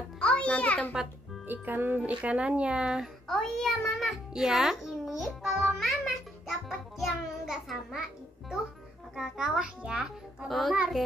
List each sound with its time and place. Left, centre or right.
0.2 s music: left
1.5 s speech: right
2.0 s speech: right
3.3 s child singing: centre
4.3 s music: centre
9.1 s a child's voice: centre
10.5 s a child's voice: centre